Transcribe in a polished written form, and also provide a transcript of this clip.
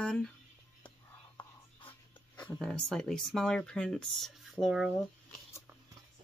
With a slightly smaller prints, floral.